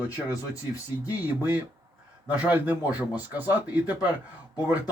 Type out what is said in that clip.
Через оці всі дії ми, на жаль, не можемо сказати. І тепер повертаємося.